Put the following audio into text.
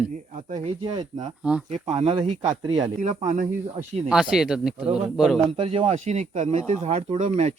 आता हे जे आहेत ना, हे पानाला ही कात्री आली, तिला पानं ही अशी निघतात. अशी येतात, निघतात. बरोबर? पण नंतर जेव्हा अशी निघतात म्हणजे ते झाड थोडं.